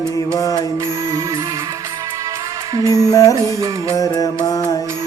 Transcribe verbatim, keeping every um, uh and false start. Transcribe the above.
കനിവായി നീ, വിണ്ണറിയും വരമായി.